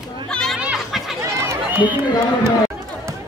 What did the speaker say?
निकै नै राम्रो।